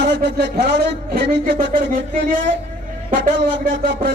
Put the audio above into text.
महाराष्ट्रातल्या खेळाडू खेमीची पकड घेतलेली आहे. पटल लागण्याचा प्रयत्न.